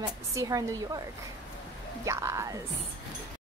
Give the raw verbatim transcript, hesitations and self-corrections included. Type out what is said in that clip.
See her in New York. Yes.